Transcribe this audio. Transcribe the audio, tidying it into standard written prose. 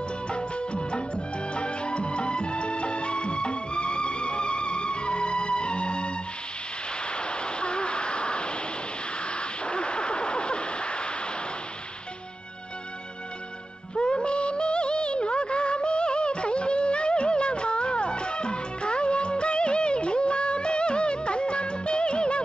பூமேனி நோகாமே கையில் அல்லவா, காயங்கள் இல்லாமே கன்னம் கீழ.